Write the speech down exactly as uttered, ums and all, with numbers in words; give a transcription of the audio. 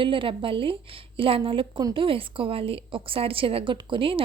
రబ్బల్ని ఇలా నలుపుకుంటూ వేసుకోవాలి. ఒకసారి చెదగొట్టుకుని.